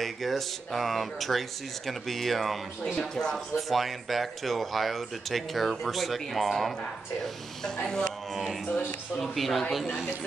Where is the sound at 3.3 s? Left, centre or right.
Centre.